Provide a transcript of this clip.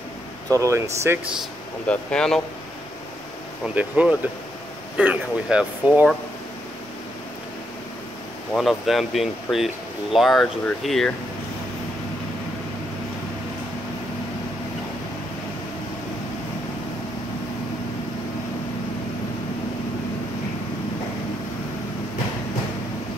Totaling 6 on that panel. On the hood, we have 4. One of them being pretty large over here.